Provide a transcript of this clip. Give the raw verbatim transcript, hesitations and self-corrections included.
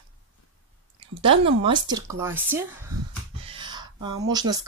В данном мастер-классе можно сказать,